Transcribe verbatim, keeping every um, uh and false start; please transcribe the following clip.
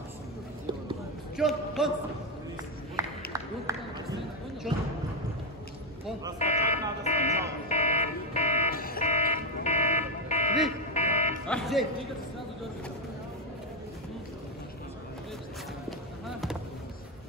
Чон, хон. Чон. Хон. Раскачать надо сначала. Три. Двигаться сразу дергаться. Ага.